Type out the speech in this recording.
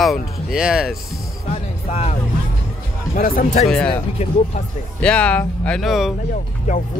Yes. But sometimes So, yeah. We can go past there. Yeah, I know.